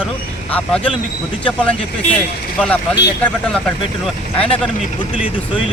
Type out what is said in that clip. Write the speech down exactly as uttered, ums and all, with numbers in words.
ఆ ప్రజలు మీకు బుద్ధి చెప్పాలని చెప్పేసి ఇవాళ ప్రజలు ఎక్కడ పెట్టాలో అక్కడ పెట్టిన అయినా కానీ మీకు బుద్ధి లేదు, సోయి.